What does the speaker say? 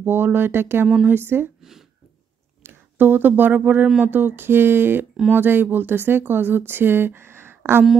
বলো এটা কেমন হয়েছে। তো ও তো বরাবরের মতো খেয়ে মজাই বলতেছে, কজ হচ্ছে আম্মু।